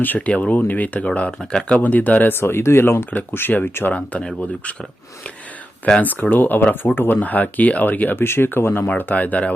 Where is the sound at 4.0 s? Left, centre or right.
Left.